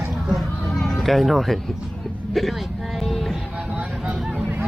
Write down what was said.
ไก่น้อย หน่อยไข่